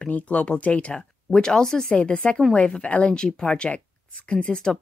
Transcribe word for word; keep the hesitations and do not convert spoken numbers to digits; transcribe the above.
GlobalData, which also say the second wave of L N G projects consist of